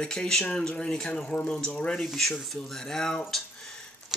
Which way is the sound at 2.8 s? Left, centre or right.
Centre.